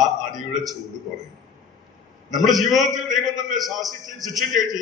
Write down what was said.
അടിയുടെ ചൂട് കുറയും. നമ്മുടെ ജീവിതത്തിൽ ദൈവം നമ്മെ ശാസിക്കുകയും ശിക്ഷിക്കുകയും.